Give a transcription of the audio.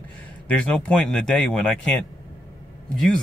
There's no point in the day when I can't use